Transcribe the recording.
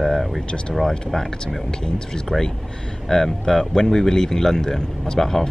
We've just arrived back to Milton Keynes, which is great. But when we were leaving London, I was about half.